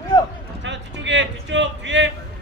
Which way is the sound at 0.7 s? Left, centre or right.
Right.